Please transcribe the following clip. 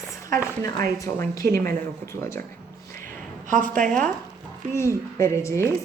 S harfine ait olan kelimeler okutulacak. Haftaya I vereceğiz.